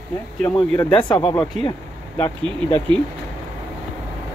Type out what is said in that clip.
né? Tira a mangueira dessa válvula aqui, daqui e daqui.